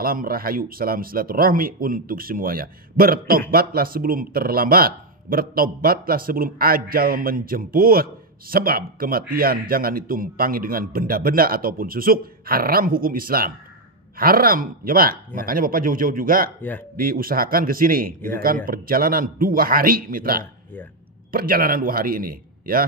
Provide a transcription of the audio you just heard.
Salam rahayu, salam silaturahmi untuk semuanya. Bertobatlah sebelum terlambat. Bertobatlah sebelum ajal menjemput. Sebab kematian jangan ditumpangi dengan benda-benda ataupun susuk. Haram hukum Islam. Haram, ya Pak. Ya. Makanya Bapak jauh-jauh juga diusahakan ke sini, gitu kan, perjalanan 2 hari, Mitra. Ya. Perjalanan 2 hari ini, ya.